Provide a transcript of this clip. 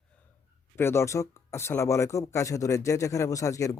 প্রিয় দর্শক, আসসালামু আলাইকুম। কাছে দূরে যে যেখানে বসে আজকের।